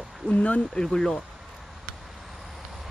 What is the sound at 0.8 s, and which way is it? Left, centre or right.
Speech, centre.